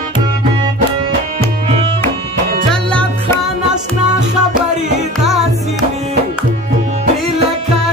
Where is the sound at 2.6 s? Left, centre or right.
Centre.